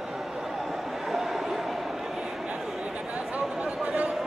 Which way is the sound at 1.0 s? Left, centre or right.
Centre.